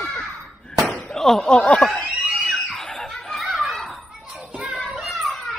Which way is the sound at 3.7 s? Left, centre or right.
Centre.